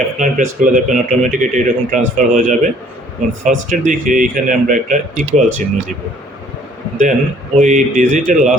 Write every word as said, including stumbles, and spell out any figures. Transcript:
F nine press করলে দেখবেন automatic এটা এরকম ট্রান্সফার হয়ে যাবে। এবং ফার্স্টের দিকে এইখানে আমরা একটা ইকুয়াল চিহ্ন দিব। দেন ওই ডিজিটের লাস্ট।